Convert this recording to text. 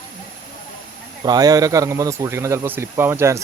പ്രായമായവരൊക്കെ ഇറങ്ങുമ്പോൾ ഒന്ന് സൂക്ഷിക്കണം, ചിലപ്പോൾ സ്ലിപ്പാവാൻ ചാൻസ്.